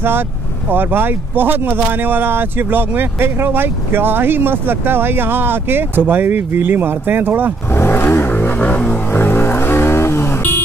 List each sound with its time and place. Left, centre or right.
0.7 s speech: right
7.7 s vehicle: left
8.6 s music: left
9.1 s a sound: left